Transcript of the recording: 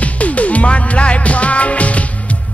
Man like Pong.